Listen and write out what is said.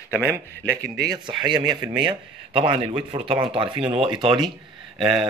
تمام. لكن ديت صحية 100%. طبعا الويتفورد طبعا انتوا عارفين ان هو إيطالي.